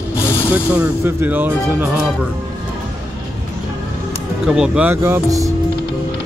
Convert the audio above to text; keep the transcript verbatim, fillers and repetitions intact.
That's six hundred fifty dollars in the hopper. A couple of backups.